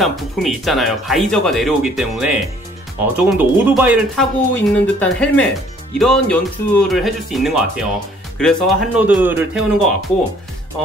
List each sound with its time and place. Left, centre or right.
0.0 s speech: centre